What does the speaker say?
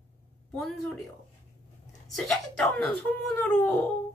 뭔 소리요? 쓰잘데없는 소문으로.